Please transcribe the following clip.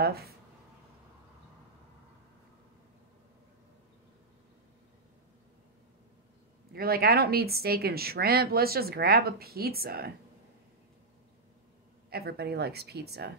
You're like, I don't need steak and shrimp. Let's just grab a pizza. Everybody likes pizza.